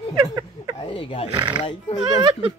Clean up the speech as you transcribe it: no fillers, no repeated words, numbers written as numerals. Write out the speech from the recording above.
Ai, ga like ko.